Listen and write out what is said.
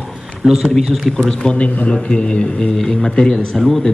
Los servicios que corresponden a lo que en materia de salud, de